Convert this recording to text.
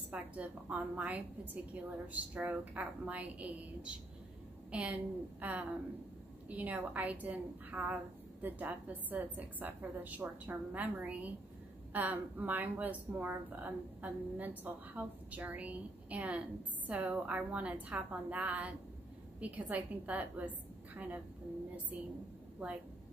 Perspective on my particular stroke at my age. And, you know, I didn't have the deficits except for the short-term memory. Mine was more of a mental health journey. And so I want to tap on that because I think that was kind of the missing, like,